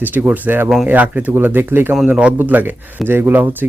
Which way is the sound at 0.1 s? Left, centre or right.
Right.